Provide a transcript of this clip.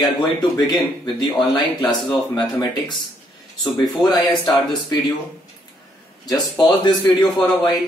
We are going to begin with the online classes of mathematics. So before I start this video, just pause this video for a while.